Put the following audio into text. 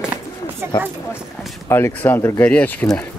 Александра Горячкина.